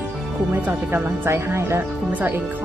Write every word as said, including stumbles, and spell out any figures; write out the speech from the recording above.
ครูแม่จอยเป็นกำลังใจให้และครูแม่จอยเอง